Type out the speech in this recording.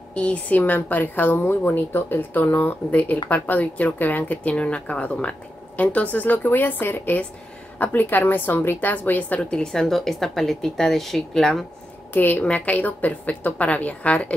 Y sí me ha emparejado muy bonito el tono del párpado y quiero que vean que tiene un acabado mate. Entonces lo que voy a hacer es aplicarme sombritas. Voy a estar utilizando esta paletita de SheGlam que me ha caído perfecto para viajar.